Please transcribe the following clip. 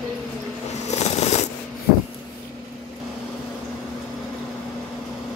(no speech)